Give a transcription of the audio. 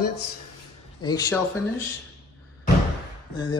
It's eggshell finish. And they